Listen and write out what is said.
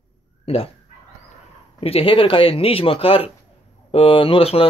Da. Uite, hacker care nici măcar nu răspunde.